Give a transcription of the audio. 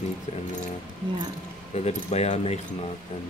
Niet. En dat heb ik bij haar meegemaakt. En